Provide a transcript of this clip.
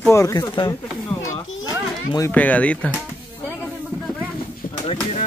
Porque está muy pegadita.